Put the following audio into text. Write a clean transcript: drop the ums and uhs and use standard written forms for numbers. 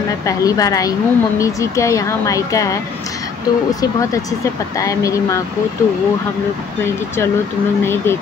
मैं पहली बार आई हूँ। मम्मी जी का यहाँ मायका है तो उसे बहुत अच्छे से पता है मेरी माँ को। तो वो हम लोग कहें कि चलो तुम लोग नहीं देख।